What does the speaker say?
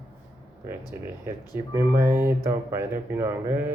เพื่อจะได้เฮ็ดคลิปใหม่ๆต่อไปเด้อพี่น้องเด้